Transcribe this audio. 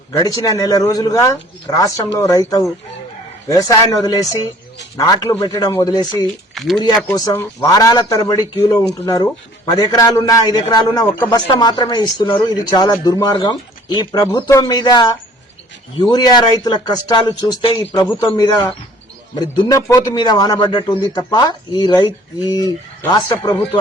గడిచిన నెల రోజులుగా రాష్ట్రంలో రైతు వ్యవసాయాన్ని వదిలేసి, నాట్లు పెట్టడం వదిలేసి యూరియా కోసం వారాల తరబడి క్యూలో ఉంటున్నారు. 10 ఎకరాలున్నా 5 ఎకరాలున్నా ఒక్క బస్తా మాత్రమే ఇస్తున్నారు. ఇది చాలా దుర్మార్గం. ఈ ప్రభుత్వం మీద యూరియా రైతుల కష్టాలు చూస్తే ఈ ప్రభుత్వం మీద మరి దున్నపోతు మీద వానబడ్డట్టు ఉంది తప్ప ఈ రాష్ట్ర ప్రభుత్వ.